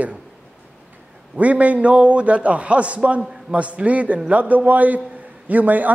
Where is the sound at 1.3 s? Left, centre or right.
Right.